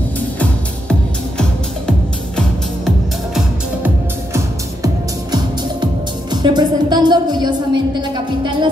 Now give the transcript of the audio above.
Representando orgullosamente la capital.